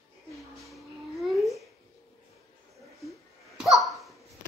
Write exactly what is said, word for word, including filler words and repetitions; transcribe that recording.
And pop.